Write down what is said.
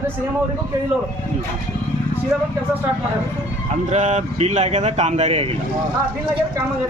CM ಅವರಿಗೂ ಕೇಳಿಲ್ಲ ಅವರು. ಸೀದಾ ಬಂದು ಕೆಲಸ ಸ್ಟಾರ್ಟ್ ಮಾಡ್ಯಾರ. ಅಂದ್ರೆ ಬಿಲ್ ಆಗ್ಯದ, ಕಾಮಗಾರಿ ಆಗಿಲ್ಲ. ಹಾಂ, ಬಿಲ್ ಆಗ್ಯದ, ಕಾಮಗಾರಿ.